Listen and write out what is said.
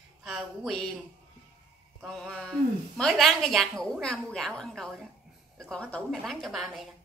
Thờ của quyền. Còn mới bán cái giạc ngủ ra mua gạo ăn rồi đó. Rồi còn cái tủ này bán cho bà này nè.